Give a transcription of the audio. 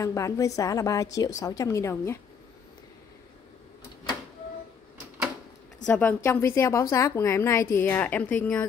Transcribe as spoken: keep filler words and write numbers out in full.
Đang bán với giá là ba triệu sáu trăm nghìn đồng nhé. Dạ vâng, trong video báo giá của ngày hôm nay thì em Thinh.